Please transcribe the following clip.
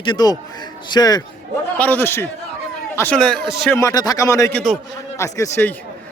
কিন্তু সে পারদর্শী। আসলে সে মাঠে থাকা মানেই কিন্তু আজকে সেই।